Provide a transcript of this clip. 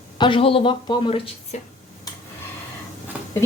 Аж голова паморочиться.